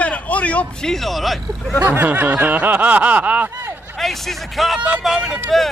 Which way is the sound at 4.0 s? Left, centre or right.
Centre.